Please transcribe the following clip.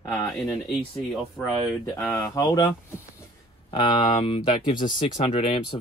In an EC off-road holder. That gives us 600 amps of